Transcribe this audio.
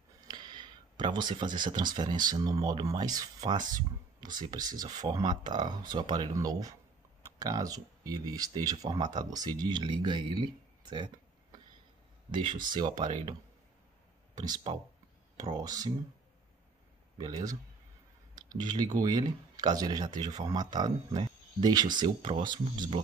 Para você fazer essa transferência no modo mais fácil, você precisa formatar o seu aparelho novo. Caso ele esteja formatado, você desliga ele, certo? Deixa o seu aparelho principal próximo, beleza? Desligou ele, caso ele já esteja formatado, né? Deixa o seu próximo, desbloqueia.